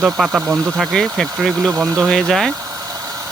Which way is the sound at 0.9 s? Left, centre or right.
Centre.